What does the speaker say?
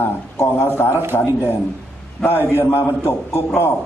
กองอาสารักษาดินแดน ได้เวียนมาบรรจบครบรอบ